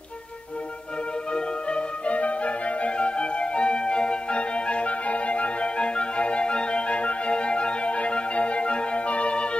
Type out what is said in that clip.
(no speech)